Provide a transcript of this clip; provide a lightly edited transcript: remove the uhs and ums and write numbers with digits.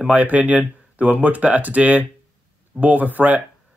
In my opinion, they were much better today, more of a threat.